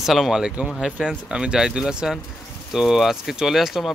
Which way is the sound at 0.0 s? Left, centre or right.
Centre.